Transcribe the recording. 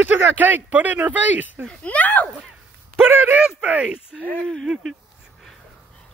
Still got cake. Put it in her face. No! Put it in his face.